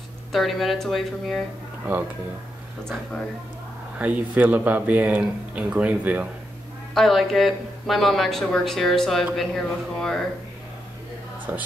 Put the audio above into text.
30 minutes away from here. Okay. That's not far. How you feel about being in Greenville? I like it. My mom actually works here, so I've been here before. So.